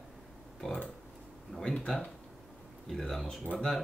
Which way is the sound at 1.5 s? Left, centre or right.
Centre.